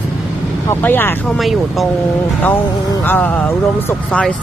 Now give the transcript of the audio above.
เขาก็ย้ายเข้ามาอยู่ตรง อุดมสุขซอย